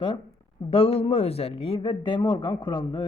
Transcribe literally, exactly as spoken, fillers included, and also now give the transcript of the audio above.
Dağılma özelliği ve De Morgan kuralını.